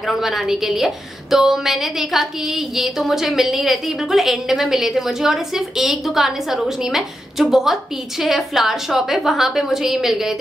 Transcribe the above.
बनाने के लिए। तो मैंने देखा कि ये तो मुझे मिल नहीं रहे थे, ये बिल्कुल एंड में मिले थे मुझे, और सिर्फ एक दुकान है सरोजनी में जो बहुत पीछे है, फ्लावर शॉप है, वहां पे मुझे ये मिल गए थे।